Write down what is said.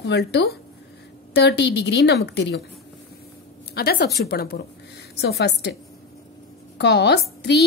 Equal to 30 degree நமக்கு தெரியும். அதை சப்ஸ்டியூட் பண்ண போறோம். So first cos 3.